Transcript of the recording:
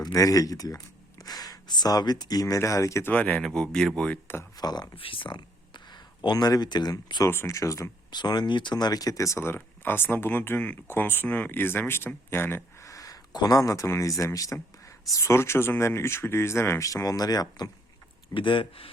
Nereye gidiyor? Sabit ivmeli hareketi var yani bu bir boyutta falan filan. Onları bitirdim. Sorusunu çözdüm. Sonra Newton hareket yasaları. Aslında bunu dün konusunu izlemiştim. Yani konu anlatımını izlemiştim. Soru çözümlerini 3 video izlememiştim. Onları yaptım. Bir de